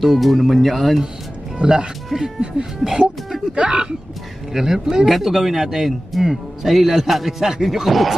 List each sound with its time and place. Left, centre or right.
0.0 s speech: centre
1.6 s speech: centre
2.8 s a sound: centre
3.5 s speech: right
4.6 s speech: centre